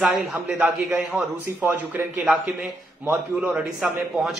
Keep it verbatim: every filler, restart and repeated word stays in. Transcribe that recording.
Missile हमले दागे गए हैं और रूसी फौज यूक्रेन के इलाके में मॉरप्यूल और ओडिशा में पहुंच।